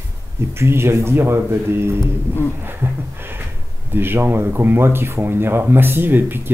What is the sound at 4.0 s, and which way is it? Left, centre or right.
Speech, right.